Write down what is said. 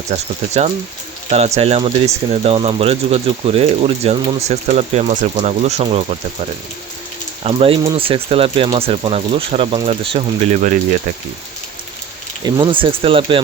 চাষ করতে চান, তারা চাইলে আমাদের স্ক্রিনে দেওয়া নম্বরে যোগাযোগ করে original monosex tilapia মাছের পোনাগুলো সংগ্রহ করতে পারেন। আমরা এই মনোসেক্স তেলাপিয়া মাছের পোনাগুলো সারা বাংলাদেশে হোম ডেলিভারি দিয়ে থাকি। এই মনোসেক্স তেলাপিয়া।